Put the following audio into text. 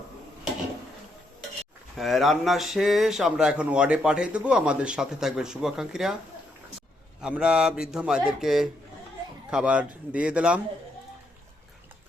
হ্যাঁ, রান্না শেষ, আমরা এখন ওয়ার্ডে পাঠিয়ে দেবো। আমাদের সাথে থাকবেন শুভাকাঙ্ক্ষীরা। আমরা বৃদ্ধ মায়েদেরকে খাবার দিয়ে দিলাম।